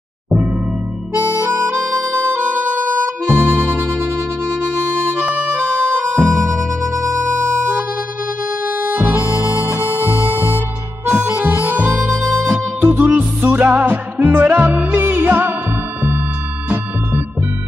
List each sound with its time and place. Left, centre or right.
3.3 s music: right
6.1 s music: right
8.6 s harmonica: right
11.3 s harmonica: right